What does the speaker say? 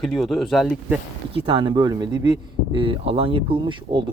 Clio'da özellikle iki tane bölmeli bir alan yapılmış. Oldukça.